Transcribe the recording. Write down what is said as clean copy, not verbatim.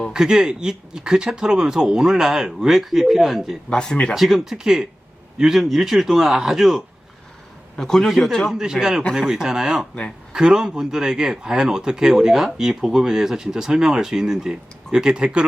그게 그 챕터를 보면서 오늘날 왜 그게 필요한지. 맞습니다. 지금 특히 요즘 일주일 동안 아주 곤욕이었죠? 힘든 시간을 보내고 있잖아요. 네. 그런 분들에게 과연 어떻게 우리가 이 복음에 대해서 진짜 설명할 수 있는지 이렇게 댓글을.